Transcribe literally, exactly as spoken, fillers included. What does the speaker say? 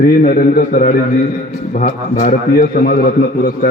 श्री नरेंद्र तराळेजी भा भारतीय समाजरत्न पुरस्कार.